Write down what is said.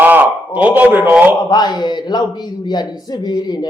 သဘောပေါက်တယ်နော်။ အဘရဲ့ဒီလောက်ပြည်သူတွေကဒီစစ်ဘေးတွေနဲ့။